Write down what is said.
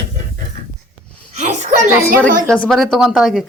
ಕಸ್ಬರಿ ಕಸ್ಬರಿ ತಗೊಂತಾಳ ಆಕಿ.